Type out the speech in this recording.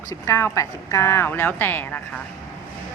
69 89 แล้วแต่นะคะ